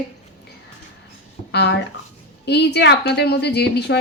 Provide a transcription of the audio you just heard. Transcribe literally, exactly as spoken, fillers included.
আর এই যে আপনাদের মধ্যে যে বিষয়।